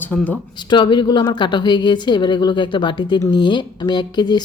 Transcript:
পছন্দ। স্ট্রবেরিগুলো আমার কাটা হয়ে গিয়েছে। এবার এগুলোকে একটা বাটিতে নিয়ে আমি 1 কেজি।